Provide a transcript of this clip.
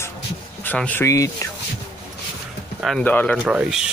Some sweet and dal and rice.